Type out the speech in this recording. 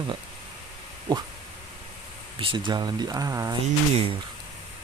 Nggak? Wah, bisa jalan di air.